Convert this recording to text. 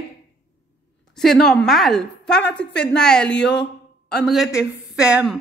Se nòmal, fanatik Fednaelle yo, ann rete fèm.